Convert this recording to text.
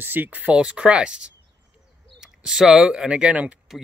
Seek false Christs. So, and again, I'm